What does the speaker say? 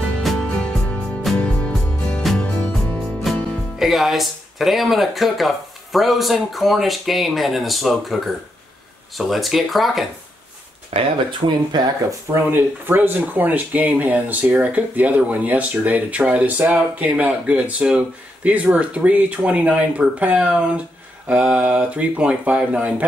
Hey guys, today I'm going to cook a frozen Cornish game hen in the slow cooker. So let's get crockin'. I have a twin pack of frozen Cornish game hens here. I cooked the other one yesterday to try this out. Came out good. So these were $3.29 per pound, 3.59